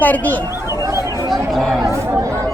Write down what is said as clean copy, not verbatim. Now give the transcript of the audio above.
कर दिए। हाँ।